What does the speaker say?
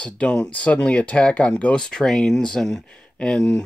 don't suddenly attack on ghost trains and